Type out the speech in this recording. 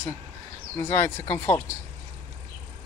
Называется «Комфорт».